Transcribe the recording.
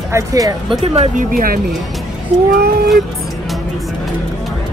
I can't. Look at my view behind me. What?